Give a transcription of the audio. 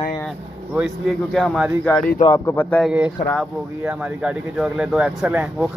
आए हैं वो इसलिए क्योंकि हमारी गाड़ी तो आपको पता है कि ख़राब हो गई है। हमारी गाड़ी के जो अगले दो एक्सल हैं वो।